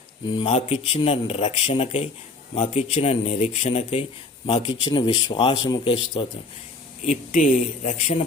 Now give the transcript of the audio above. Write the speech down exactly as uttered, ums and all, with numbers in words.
మాకిచ్చిన రక్షణకై, మాకిచ్చిన నిరీక్షణకై, మాకిచ్చిన విశ్వాసముకై స్తోత్రం. ఇట్టి రక్షణ.